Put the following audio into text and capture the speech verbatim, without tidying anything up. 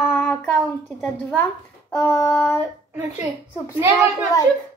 Акаунтите два. А, Значи, subscribe, лайк.